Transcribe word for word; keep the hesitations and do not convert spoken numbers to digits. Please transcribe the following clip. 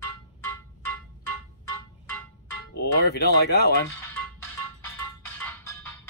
Or if you don't like that one.